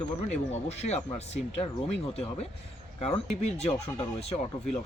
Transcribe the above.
পারবেন এবং অবশ্যই আপনার সিমটা রোমিং হতে হবে, কারণ ওটিপির যে অপশনটা রয়েছে অটোফিল।